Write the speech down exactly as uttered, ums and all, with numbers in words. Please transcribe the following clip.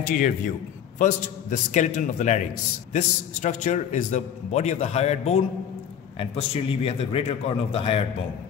Anterior view. First, the skeleton of the larynx. This structure is the body of the hyoid bone, and posteriorly we have the greater cornu of the hyoid bone.